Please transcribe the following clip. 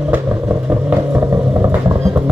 (no speech)